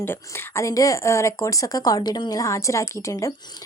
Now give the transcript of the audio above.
അതിന്റെ റെക്കോർഡ്സൊക്കെ കോടതിയുടെ മുന്നിൽ ഹാജരാക്കിയിട്ടുണ്ട്.